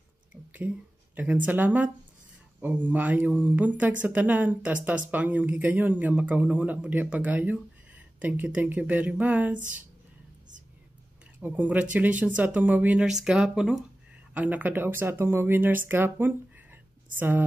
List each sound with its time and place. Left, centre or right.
0.3 s speech: centre
11.3 s speech: centre
13.0 s speech: centre
14.3 s speech: centre